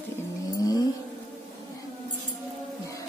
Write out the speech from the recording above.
Ini. Ya.